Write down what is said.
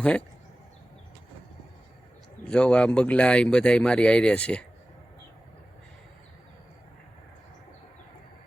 હે. જો આ બગલા એ બધા મારી આયરે છે.